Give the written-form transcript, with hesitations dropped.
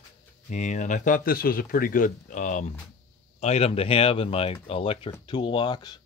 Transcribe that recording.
And I thought this was a pretty good item to have in my electric toolbox.